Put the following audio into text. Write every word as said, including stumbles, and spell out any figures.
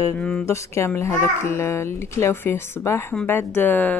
نظفت كامل هذاك اللي كلاو فيه الصباح، ومن بعد.